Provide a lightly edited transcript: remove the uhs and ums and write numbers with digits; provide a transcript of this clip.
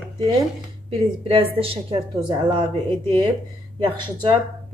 Etdim. Biraz da şəkər tozu əlavə edib yaxşıca.